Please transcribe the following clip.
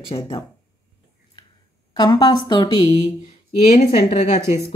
చేద్దాం. కంపాస్ తోటి ఏని సెంటర్గా చేసుకుని.